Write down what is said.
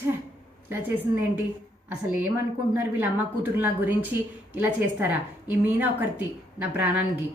ఇలా చేసిందేంటి? అసలు ఏమనుకుంటున్నారు వీళ్ళ అమ్మ కూతురు నా గురించి? ఇలా చేస్తారా? ఈ మీనా ఒకరితి నా ప్రాణానికి.